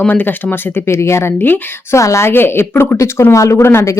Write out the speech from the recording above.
మంది కస్టమర్స్ అయితే పెరిగారండి. సో అలాగే ఎప్పుడు కుట్టించుకున్న వాళ్ళు కూడా నా దగ్గర.